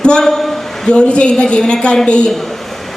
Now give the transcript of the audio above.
ഇപ്പോൾ ജോലി ചെയ്യുന്ന ജീവനക്കാരുടെയും.